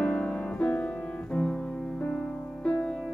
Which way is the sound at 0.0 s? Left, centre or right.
Left.